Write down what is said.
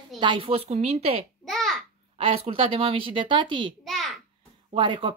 Dar ai fost cu minte? Da. Ai ascultat de mami și de tati? Da. Oare